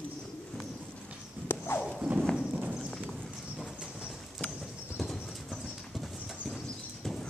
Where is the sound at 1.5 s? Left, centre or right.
Left.